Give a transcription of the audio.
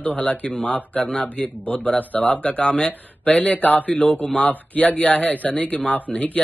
दो। हालांकि माफ करना भी एक बहुत बड़ा सवाब का काम है। पहले काफी लोगों को माफ किया गया है, ऐसा नहीं कि माफ नहीं किया।